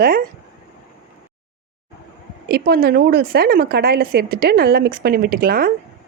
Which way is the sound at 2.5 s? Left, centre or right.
Right.